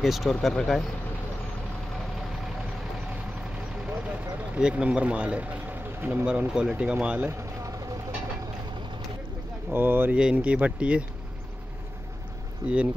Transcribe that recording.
Store कर रखा है। एक नंबर माल है, नंबर 1 क्वालिटी का माल है। और ये इनकी भट्टी है, ये इनका।